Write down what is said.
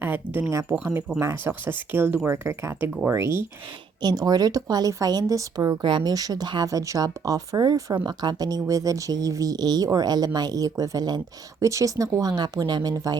At dun nga po kami pumasok sa skilled worker category. In order to qualify in this program, you should have a job offer from a company with a JVA or LMIA equivalent, which is nakuha nga po namin via